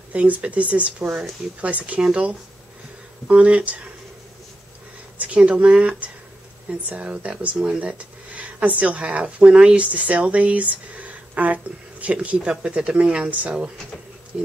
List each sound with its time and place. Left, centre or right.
0.1 s a woman's voice: right
3.3 s a woman's voice: right
5.1 s a woman's voice: right
7.5 s a woman's voice: centre